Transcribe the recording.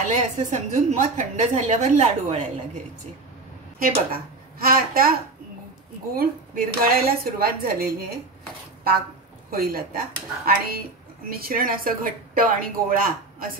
आलंय असं समजून मग थंड झाल्यावर लाडू वळायला घ्यायचे. हे बघा, हा आता गूळ विरघळायला सुरुवात झालेली आहे, पाक होईल आता आणि मिश्रण असं घट्ट आणि गोळा असं.